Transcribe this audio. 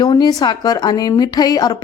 लोणी, साखर आणि मिठाई अर्पण.